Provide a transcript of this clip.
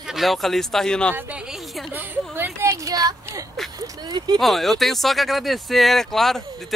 O Léo Calixto tá rindo, ó. Bom, eu tenho só que agradecer, é claro, de ter